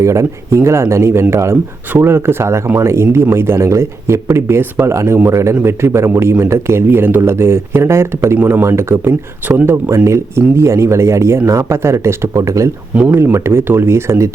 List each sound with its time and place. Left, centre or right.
0.0 s speech: right
8.4 s speech: right
8.6 s speech: right
9.5 s speech: right
9.9 s speech: right
13.1 s speech: right